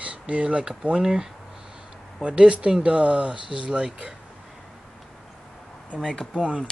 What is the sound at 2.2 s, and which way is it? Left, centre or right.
Speech, right.